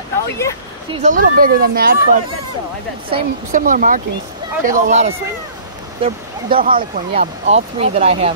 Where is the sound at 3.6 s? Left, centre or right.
Right.